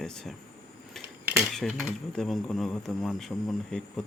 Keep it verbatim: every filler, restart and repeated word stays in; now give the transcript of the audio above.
হয়েছে। টেকসই, মজবুত এবং গুণগত মানসম্পন্ন হিট।